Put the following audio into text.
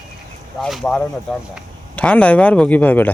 কাজ বাড়ে না, ঠান্ডা। ঠান্ডায় বাড়বো কীভাবে বেটা?